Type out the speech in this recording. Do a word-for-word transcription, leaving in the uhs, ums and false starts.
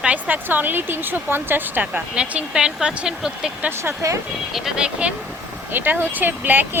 Price থাকছে only তিনশো পঞ্চাশ টাকা। ম্যাচিং প্যান্ট পাচ্ছেন প্রত্যেকটার সাথে। এটা দেখেন, এটা হচ্ছে ব্ল্যাক।